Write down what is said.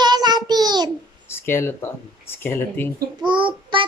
Gelatin. Skeleton. Skeleton. Pupa.